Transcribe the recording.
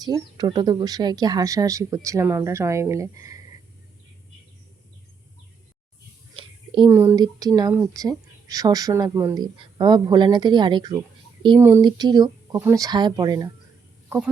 টোটোতে বসে আর কি হাসাহাসি করছিলাম আমরা সবাই মিলে। এই মন্দিরটির নাম হচ্ছে শর্ষনাথ মন্দির, বাবা ভোলানাথেরই আরেক রূপ। এই মন্দিরটিরও কখনো ছায়া পড়ে না। কখনো।